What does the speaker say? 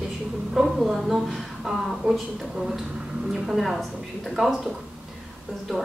Я еще его не пробовала, но очень такой вот мне понравился, в общем-то, галстук. Здорово.